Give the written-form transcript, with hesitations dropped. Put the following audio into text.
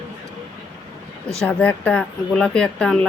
সাদা একটা, গোলাপি একটা আনলাম।